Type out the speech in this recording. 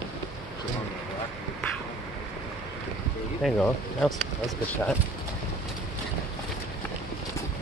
There you go. That was a good shot.